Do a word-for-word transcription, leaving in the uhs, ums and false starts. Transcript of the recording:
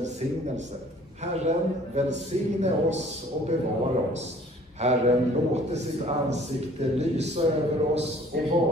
Välsignelse. Herren välsigne oss och bevara oss. Herren låte sitt ansikte lysa över oss och vara.